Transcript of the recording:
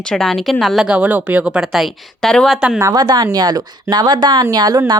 నల్లగవ్వలు ఉపయోగపడతాయి. తరువాత నవధాన్యాలు.